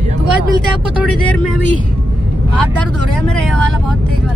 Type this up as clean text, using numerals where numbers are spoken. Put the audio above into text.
तो गाइस मिलते हैं आपको थोड़ी देर में। अभी हाथ दर्द हो रहा है मेरा, ये वाला बहुत तेज वाला।